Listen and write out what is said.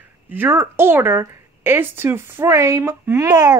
Your order is to frame Mario.